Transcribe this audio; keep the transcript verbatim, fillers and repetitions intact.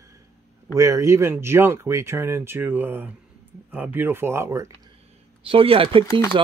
where even junk we turn into uh, uh, beautiful artwork. So yeah, I picked these up.